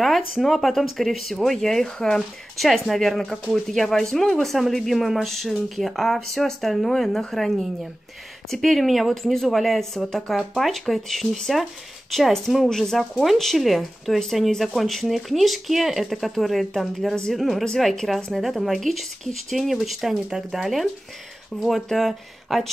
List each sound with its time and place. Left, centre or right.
0.0 s speech: centre
9.8 s speech: centre
17.1 s speech: centre
17.4 s speech: centre
20.0 s speech: centre